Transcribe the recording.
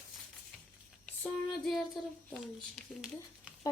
Sonra diğer tarafı da aynı şekilde.